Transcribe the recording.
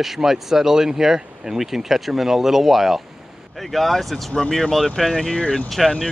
Fish might settle in here and we can catch them in a little while. Hey guys, it's Ramir Maldepeña here in Chattanooga,